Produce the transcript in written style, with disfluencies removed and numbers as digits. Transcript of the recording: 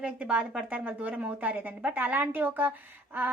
వ్యక్తి బాధపడతారు, మళ్ళీ దూరం అవుతారు ఏదండి. బట్ అలాంటి ఒక